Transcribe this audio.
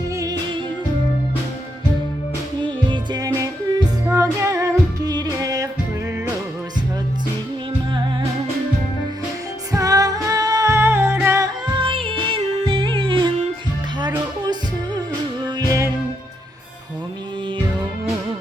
이제는 석양길에 홀로 섰지만 살아있는 가로수엔 봄이.